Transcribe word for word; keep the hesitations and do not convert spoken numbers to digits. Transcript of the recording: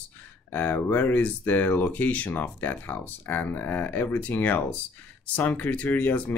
Uh, where is the location of that house, and uh, everything else. Some criteria.